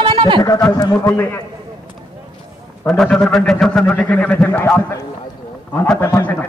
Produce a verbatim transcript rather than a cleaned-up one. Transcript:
দেখা যাচ্ছে শেষ মুহূর্তে ये अंडर सेवेंटीन जमशेदपुर নিজেকে মেচে ᱟᱱᱛᱮ ᱯᱟᱨᱥᱮᱱ।